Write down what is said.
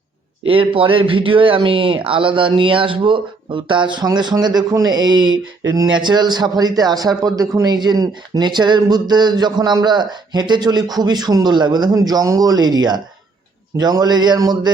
এর পরের ভিডিওয় আমি আলাদা নিয়ে আসব। তার সঙ্গে সঙ্গে দেখুন, এই ন্যাচারাল সাফারিতে আসার পর দেখুন, এই যে নেচারের মধ্যে যখন আমরা হেঁটে চলি খুবই সুন্দর লাগবে। দেখুন জঙ্গল এরিয়া, জঙ্গল এরিয়ার মধ্যে।